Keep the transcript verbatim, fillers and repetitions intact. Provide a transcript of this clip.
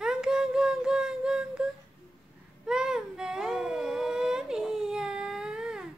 Anggo, anggo, anggo, anggo, anggo. Lenden, iya.